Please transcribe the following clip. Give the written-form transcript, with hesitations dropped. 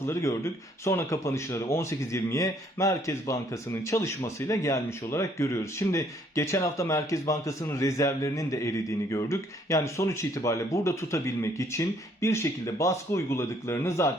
Gördük. Sonra kapanışları 18.20'ye Merkez Bankası'nın çalışmasıyla gelmiş olarak görüyoruz. Şimdi geçen hafta Merkez Bankası'nın rezervlerinin de eridiğini gördük. Yani sonuç itibariyle burada tutabilmek için bir şekilde baskı uyguladıklarını zaten